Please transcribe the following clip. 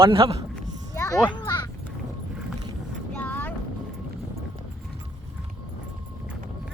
อนครับ ร้อนว่ะ ร้อน